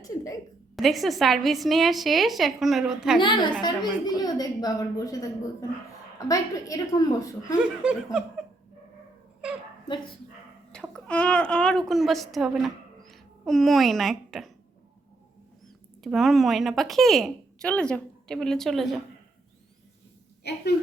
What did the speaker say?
দেখছো, সার্ভিস নেওয়া শেষ, এখন আর ও থাকবে না। না, সার্ভিস দিলেও দেখবো আবার বসে থাকবো ওখানে। আবার একটু এরকম বসো, হ্যাঁ এরকম দেখছো। আর আর ওখান বসতে হবে না, ও ময়না একটা। তুমি আমার ময়না পাখি, চলে যাও টেবিলে চলে যাও। এখন।